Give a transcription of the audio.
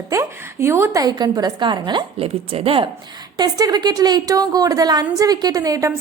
Youth icon പുരസ്കാരങ്ങൾ ലഭിച്ചത്. Test ക്രിക്കറ്റിൽ ഏറ്റവും കൂടുതൽ 5 വിക്കറ്റ് നേട്ടം.